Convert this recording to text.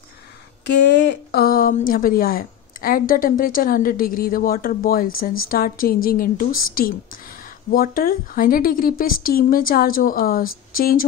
कि यहाँ पे दिया है, at the temperature 100 degree the water boils and start changing into steam. Water 100 degree पे स्टीम में चेंज।